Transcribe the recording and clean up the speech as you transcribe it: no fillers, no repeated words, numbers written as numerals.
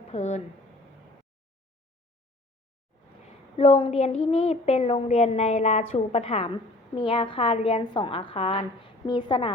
เพลิน โรงเรียนที่นี่เป็นโรงเรียนในราชูปถัมภ์ มีอาคารเรียนสองอาคาร มีสนาม